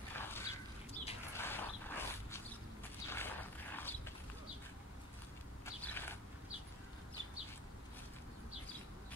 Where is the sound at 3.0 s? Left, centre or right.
Centre.